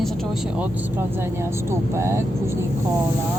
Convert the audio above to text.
Zaczęło się od sprawdzenia stópek, później kolan.